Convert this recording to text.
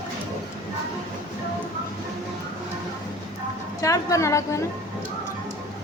சாப்பிட்டு பாரு, நல்லா இருக்கு தானே?